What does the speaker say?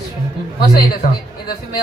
Also in the female.